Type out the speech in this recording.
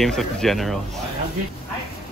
Games of the Generals.